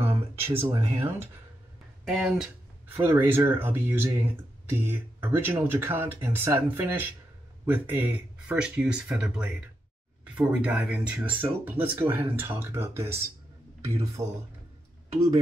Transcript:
From Chisel and Hound. And for the razor, I'll be using the original Drakkant in satin finish with a first use feather blade. Before we dive into the soap, let's go ahead and talk about this beautiful blueberry.